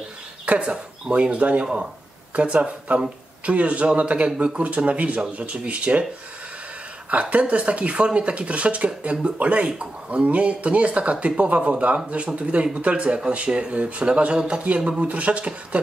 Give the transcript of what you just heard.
Kecap, moim zdaniem, o, kecap, tam czujesz, że ona tak jakby, kurczę, nawilżał rzeczywiście. A ten to jest w takiej formie, taki troszeczkę jakby olejku. On nie, to nie jest taka typowa woda, zresztą tu widać w butelce, jak on się przelewa, że on taki jakby był troszeczkę,